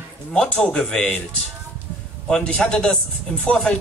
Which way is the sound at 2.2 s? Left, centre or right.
Centre.